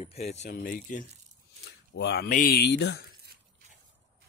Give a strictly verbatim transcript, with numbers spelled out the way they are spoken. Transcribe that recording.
Patch I'm making. Well, I made.